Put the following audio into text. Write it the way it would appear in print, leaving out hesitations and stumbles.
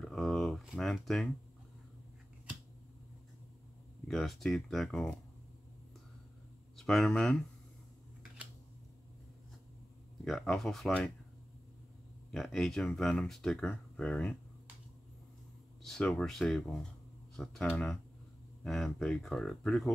Of Man-Thing. You got Steve Ditko Spider-Man. You got Alpha Flight. You got Agent Venom sticker variant. Silver Sable, Zatanna, and Peggy Carter. Pretty cool.